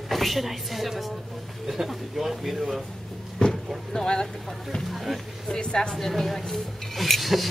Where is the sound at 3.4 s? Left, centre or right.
Left.